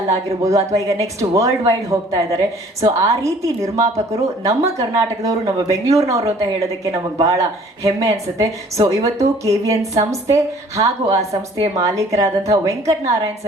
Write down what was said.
ಆಗಿರ್ಬೋದು ಅಥವಾ ಈಗ next world wide ಹೋಗ್ತಾ ಇದ್ದಾರೆ. ಸೊ ಆ ರೀತಿ ನಿರ್ಮಾಪಕರು ನಮ್ಮ ಕರ್ನಾಟಕದವರು, ನಮ್ಮ ಬೆಂಗಳೂರಿನವರು ಅಂತ ಹೇಳೋದಕ್ಕೆ ನಮಗೆ ಬಹಳ ಹೆಮ್ಮೆ ಅನ್ಸುತ್ತೆ. ಸೊ ಇವತ್ತು ಕೆವಿಎನ್ ಸಂಸ್ಥೆ ಹಾಗೂ ಆ ಸಂಸ್ಥೆಯ ಮಾಲೀಕರಾದಂತಹ ವೆಂಕಟ್ ನಾರಾಯಣ್ ಸರ್.